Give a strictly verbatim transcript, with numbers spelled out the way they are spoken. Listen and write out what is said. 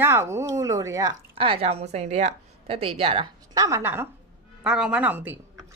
ရဘူးလို့တွေကအဲ့အကြောင်းမို့စိန်တွေကတက်သေးပြတာလှမလှနော်ဘာကောင်မှန်းတော့မသိဘူး။